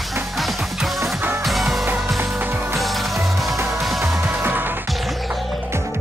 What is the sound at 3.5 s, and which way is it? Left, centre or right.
Music, right.